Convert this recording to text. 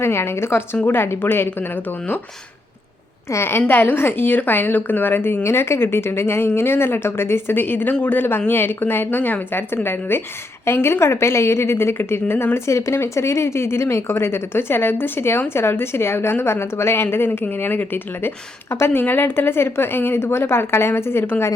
തന്നെയാണെങ്കിൽ കുറച്ചും കൂടി അടിപൊളിയായിരിക്കും എന്ന് എനിക്ക് തോന്നുന്നു. എന്തായാലും ഈ ഒരു ഫൈനൽ ലുക്ക് എന്ന് പറയുന്നത് ഇങ്ങനെയൊക്കെ കിട്ടിയിട്ടുണ്ട്. ഞാൻ ഇങ്ങനെയൊന്നുമല്ല കേട്ടോ പ്രതീക്ഷിച്ചത്, ഇതിലും കൂടുതൽ ഭംഗിയായിരിക്കുമെന്നായിരുന്നു ഞാൻ വിചാരിച്ചിട്ടുണ്ടായിരുന്നത്. എങ്കിലും കുഴപ്പമില്ല, ഈ ഒരു രീതിയിൽ കിട്ടിയിട്ടുണ്ട്. നമ്മൾ ചെരുപ്പിനെ ചെറിയ രീതിയിൽ മേക്ക് ഓവർ ചെയ്തെടുത്തു. ചിലത് ശരിയാവും ചിലത് ശരിയാവില്ല എന്ന് പറഞ്ഞതുപോലെ എന്റേത് എനിക്ക് ഇങ്ങനെയാണ് കിട്ടിയിട്ടുള്ളത്. അപ്പം നിങ്ങളുടെ അടുത്തുള്ള ചെരുപ്പ് എങ്ങനെ ഇതുപോലെ കളയാൻ വെച്ച ചെരുപ്പും കാര്യങ്ങളും.